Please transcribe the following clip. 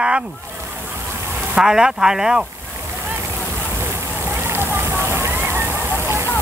ง ถ่ายแล้วถ่ายแล้ว